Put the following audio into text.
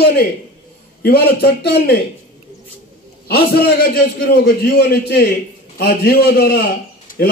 ఇవాళ చట్టాన్ని ఆసరాగా చేసుకుని ఒక జీవోనిచ్చి ఆ జీవో ద్వారా.